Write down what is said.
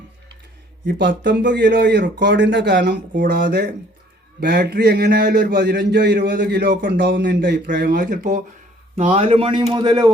ഈ 19 കിലോ ഈ റെക്കോർഡിന്റെ കനം കൂടാതെ ബാറ്ററി എങ്ങനെയായാലും ഒരു 15-ഓ 20 കിലോ ഒക്കെ ഉണ്ടാവുമെന്ന് എന്റെ അഭിപ്രായം. അത് ചിലപ്പോൾ 4 മണി മുതൽ.